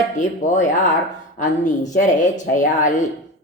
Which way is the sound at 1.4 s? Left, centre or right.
Left.